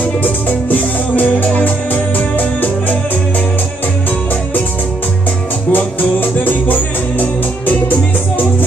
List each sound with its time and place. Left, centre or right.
0.2 s music: left
5.7 s music: left